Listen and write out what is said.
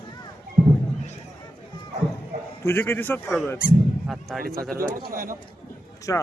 तुझे किती सबस्क्राईबर आहेत? आता 2500 झाले. चार.